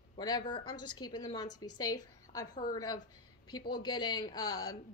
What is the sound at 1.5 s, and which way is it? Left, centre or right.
Speech, left.